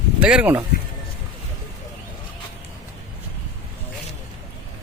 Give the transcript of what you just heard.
దగ్గరకు ఉండు.